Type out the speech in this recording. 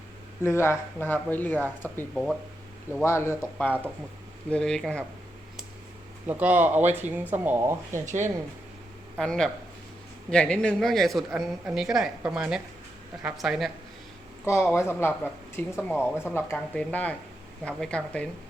เรือนะครับ ไว้เรือสปีดโบ๊ทหรือว่าเรือตกปลาตกหมึกเรือเล็กๆนะครับ แล้วก็เอาไว้ทิ้งสมออย่างเช่น อันแบบ ใหญ่นิดนึงไม่ต้องใหญ่สุดอันนี้ก็ได้ประมาณเนี้ยนะครับไซส์เนี้ย ก็เอาไว้สำหรับแบบทิ้งสมอไว้สำหรับกางเต็นท์ได้นะครับ ไว้กางเต็นท์